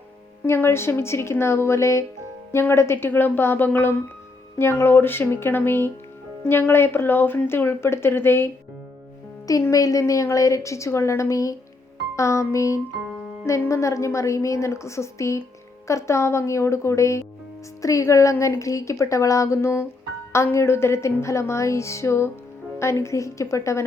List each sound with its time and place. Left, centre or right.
0.4 s a woman's voice: left
9.5 s a woman's voice: left